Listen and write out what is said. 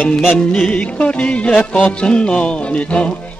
만이 거리에 꽃은 아니다.